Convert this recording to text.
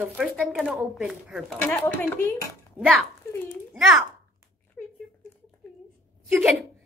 So first I'm gonna open purple. Can I open pink? No. Please. No. Please, please, please. You can.